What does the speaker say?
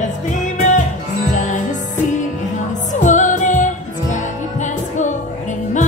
Let's be friends. I'm dying to see how this one ends. Grab your passport and my.